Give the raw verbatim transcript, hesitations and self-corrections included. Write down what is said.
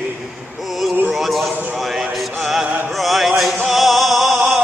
Whose broad stripes and bright stars.